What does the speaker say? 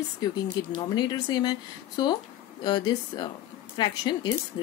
क्योंकि इनकी denominator same है, so this fraction is.